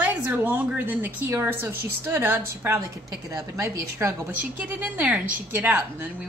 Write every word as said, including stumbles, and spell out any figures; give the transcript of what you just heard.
Legs are longer than the Keyar, so if she stood up, she probably could pick it up. It might be a struggle, but she'd get it in there and she'd get out, and then we